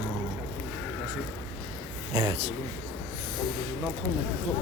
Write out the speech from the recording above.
Evet.